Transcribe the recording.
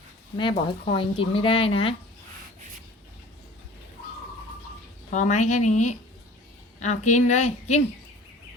แม่บอกให้คอยยังกินไม่ได้นะ พอไหมแค่นี้ เอากินเลย กิน